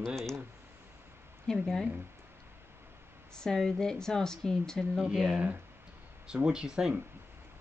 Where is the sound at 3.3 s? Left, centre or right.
Centre.